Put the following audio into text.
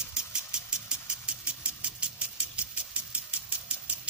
(no speech)